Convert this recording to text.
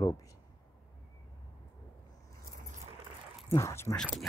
Lubi. No chodź, masz kija.